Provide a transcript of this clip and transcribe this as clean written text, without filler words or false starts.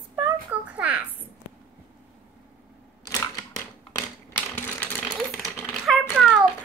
Sparkle class. It's purple.